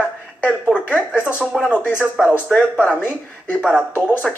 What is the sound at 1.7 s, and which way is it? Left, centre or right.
Speech, left.